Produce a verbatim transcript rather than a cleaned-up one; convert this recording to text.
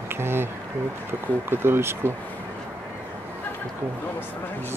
Вот такого католического. Такого.